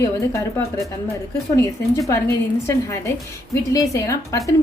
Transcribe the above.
வந்து கருப்பாக்குற தன்மை இருக்குது. ஸோ நீங்கள் செஞ்சு பாருங்கள். இது instant hair dye வீட்டிலேயே செய்யலாம். 10 நிமிஷம்.